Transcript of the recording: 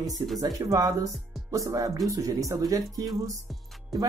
Reconhecidas ativadas, você vai abrir o seu gerenciador de arquivos e vai